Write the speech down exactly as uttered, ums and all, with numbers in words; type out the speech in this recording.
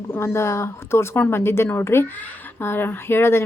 ಒಂದು ತೋರಿಸ್ಕೊಂಡು ಬಂದಿದ್ದೆ ನೋಡಿರಿ. ಹೇಳೋದೆ.